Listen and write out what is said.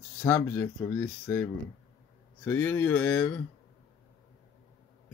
Subject of this table. So here you have.